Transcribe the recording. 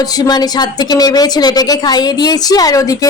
মানে ছাদ থেকে নেমে ছেলেটাকে খাইয়ে দিয়েছি, আর ওদিকে।